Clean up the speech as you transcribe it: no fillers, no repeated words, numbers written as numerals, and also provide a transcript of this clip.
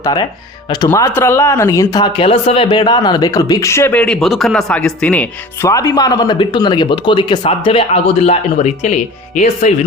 ಅಷ್ಟು ಮಾತ್ರ ಅಲ್ಲ, ನನಗೆ ಇಂತಹ ಕೆಲಸವೇ ಬೇಡ, ನಾನು ಬೇಕಾದ್ರೂ ಭಿಕ್ಷೆ ಬೇಡಿ ಬದುಕನ್ನ ಸಾಗಿಸ್ತೀನಿ, ಸ್ವಾಭಿಮಾನವನ್ನು ಬಿಟ್ಟು ನನಗೆ ಬದುಕೋದಿಕ್ಕೆ ಸಾಧ್ಯವೇ ಆಗೋದಿಲ್ಲ ಎನ್ನುವ ರೀತಿಯಲ್ಲಿ ಎಸ್ಐ.